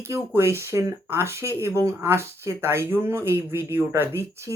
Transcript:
কেউ কোয়েশ্চেন আসে এবং আসছে, তাই জন্য এই ভিডিওটা দিচ্ছি।